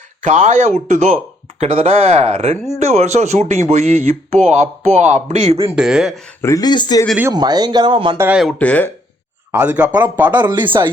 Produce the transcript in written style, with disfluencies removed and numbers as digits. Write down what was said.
காய விட்டுதோ. கிட்டத்தட்ட 2 வருஷம் ஷூட்டிங் போய் இப்போ அப்போ அப்படி இப்படின்ட்டு ரிலீஸ் தேதியிலையும் பயங்கரமாக மண்டகாய விட்டு அதுக்கப்புறம் படம் ரிலீஸ் ஆகி.